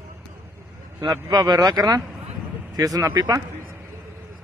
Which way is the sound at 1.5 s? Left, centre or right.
Right.